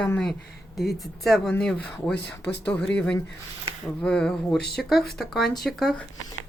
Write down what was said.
Дивіться, це вони ось по 100 гривень в горщиках, в стаканчиках.